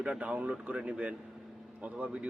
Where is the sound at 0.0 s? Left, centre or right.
Right.